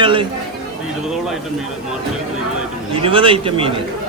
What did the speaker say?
20ഓളം item മീൻ മാർക്കറ്റിൽ 20 item. 20 item മീൻ.